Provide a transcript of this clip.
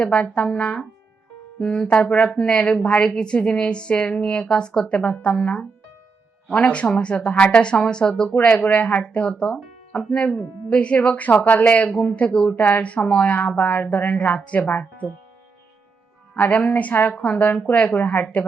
পারতাম না। তারপর আপনার ভারী কিছু জিনিস নিয়ে কাজ করতে পারতাম না। অনেক সমস্যা হতো, হাঁটার সমস্যা হতো, কুড়ায় কুড়ায় হাঁটতে হতো। আপনার বেশিরভাগ সকালে ঘুম থেকে ওঠার সময়, আবার ধরেন রাত্রে বাড়তো। আর এমনি সারাক্ষণ ধরেন কুড়ায় কুড়ায় হাঁটতে।